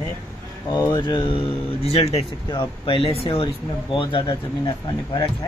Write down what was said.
है और रिजल्ट देख सकते हो आप पहले से और इसमें बहुत ज़्यादा ज़मीन आसमानी फ़र्क है।